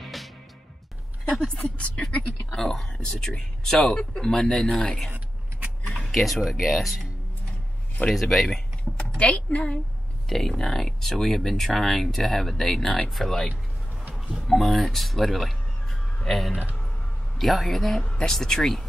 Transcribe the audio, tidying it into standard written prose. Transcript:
That was the tree. Oh, it's a tree. So, Monday night. Guess what, guys? What is it, baby? Date night. Date night. So we have been trying to have a date night for like months, literally. And do you all hear that? That's the tree.